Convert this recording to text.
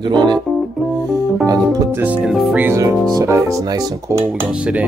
On it. I can put this in the freezer so that it's nice and cold. We're gonna sit in.